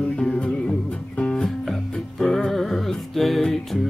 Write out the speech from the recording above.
You. Happy birthday to